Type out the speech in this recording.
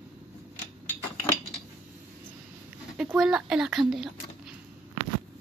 E quella è la candela.